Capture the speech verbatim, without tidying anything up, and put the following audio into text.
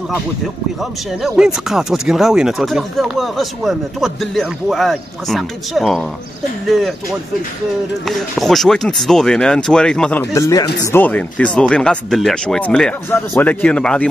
غابوت هكي غامشانا. وين تقات وتقن غاوينه توتقن هو غسوامه تو الدليع مبوعاي خاص عقيد شا دليع تو الفرفر. خو شوية نتزدوضين انت وريت مثلا الدليع نتزدوضين تزدوضين غاس الدليع شوية مليح، ولكن بعض.